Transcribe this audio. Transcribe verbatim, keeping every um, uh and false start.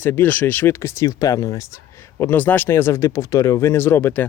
Більшої швидкості і впевненості. Однозначно, я завжди повторюю, ви не зробите.